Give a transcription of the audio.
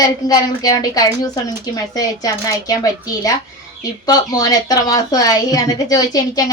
തിരക്കും കാര്യങ്ങളൊക്കെ ആയതുകൊണ്ട് ഈ കഴിഞ്ഞ ദിവസമാണ് എനിക്ക് മെസ്സേജ് അയച്ച അന്ന് അയക്കാൻ പറ്റിയില്ല. ഇപ്പൊ മോൻ എത്ര മാസമായി എന്നൊക്കെ ചോദിച്ചാൽ എനിക്ക്.